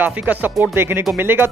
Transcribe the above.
का सपोर्ट देखने को मिलेगा।